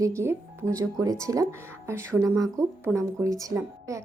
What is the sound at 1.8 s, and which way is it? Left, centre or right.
Speech, right.